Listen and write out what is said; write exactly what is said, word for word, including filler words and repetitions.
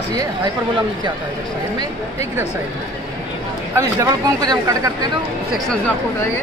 ये हाइपरबोला नीचे आता है इधर साइड में, एक इधर साइड में। अब इस डबल कोन को जब हम कट करते हैं तो सेक्शन जो आपको बताएंगे।